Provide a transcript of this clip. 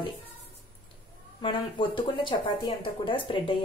మనం ఒత్తుకున్న చపాతీ అంతా కూడా స్ప్రెడ్ అయ్యే.